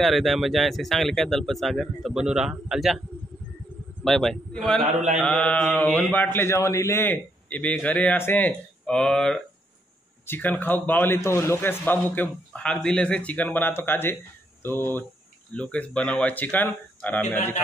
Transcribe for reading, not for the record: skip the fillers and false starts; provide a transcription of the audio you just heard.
अरे मैं जाए से सांगले काय दलपत सागर तो बनू रहा अलजा, bye bye. One बाटले जावन इले एबे घरे आसे और चिकन खाऊ बावली तो लोकेश बाबू के हाक दिले से चिकन बना तो काजे, तो लोकेश बना हुआ चिकन और हमें।